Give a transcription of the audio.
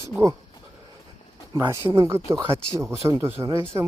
쓰고 맛있는 것도 같이 오손도손해서.